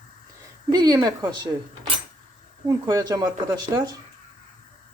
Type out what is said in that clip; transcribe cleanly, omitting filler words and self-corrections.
Bir yemek kaşığı un koyacağım arkadaşlar.